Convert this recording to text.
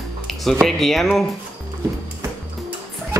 શું કે ગિયાનું?